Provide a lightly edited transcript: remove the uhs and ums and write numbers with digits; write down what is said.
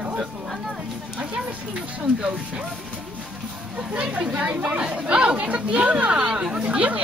Had jij misschien nog zo'n doosje? Oh, ja.